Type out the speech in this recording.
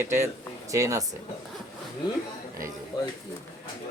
এটা চেন আছে, এই যে।